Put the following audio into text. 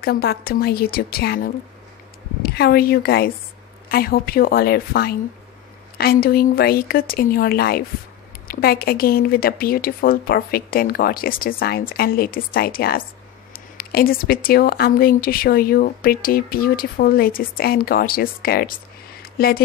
Welcome back to my YouTube channel. How are you guys? I hope you all are fine and doing very good in your life. Back again with the beautiful, perfect and gorgeous designs and latest ideas. In this video, I'm going to show you pretty beautiful latest and gorgeous skirts.